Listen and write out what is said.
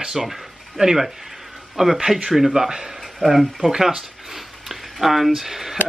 On. Anyway, I'm a patron of that podcast, and